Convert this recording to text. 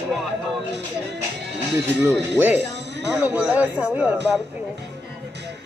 Them bitches look wet. I remember the last time we had a barbecue.